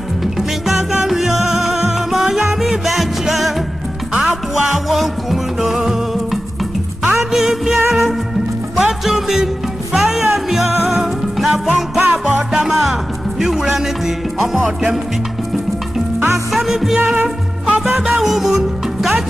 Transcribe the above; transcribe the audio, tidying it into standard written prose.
Migaga wio moya mi bɛkyerɛ aboa wɔn kum no. Ade biara bɔtumi fɛyɛ mio na pɔnkɔ abɔdam a ne wura ne de ɔmɔ ɔdɛm bi. Asɛm biara ɔbɛbɛ wo mu. Ka.